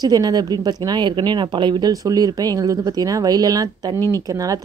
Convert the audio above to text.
இது என்னது அப்படின்னு பார்த்தீங்கன்னா, ஏற்கனவே நான் பல வீடியோவில் சொல்லியிருப்பேன். எங்களுக்கு வந்து பார்த்தீங்கன்னா வயலெல்லாம் தண்ணி நிற்கிறனால.